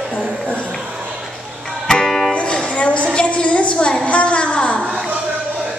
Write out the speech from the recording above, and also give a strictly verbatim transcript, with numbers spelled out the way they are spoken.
Oh, okay. Okay, and I will subject you to this one. Ha ha ha.